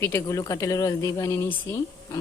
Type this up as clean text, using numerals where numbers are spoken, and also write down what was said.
পিঠাগুলো কাঁঠালের রস দিয়ে বানিয়ে নিয়েছি।